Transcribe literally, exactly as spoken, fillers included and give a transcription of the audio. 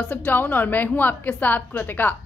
Gossip town और मैं हूं आपके साथ कृतिका।